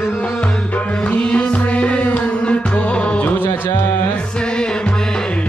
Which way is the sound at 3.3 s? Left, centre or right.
Left.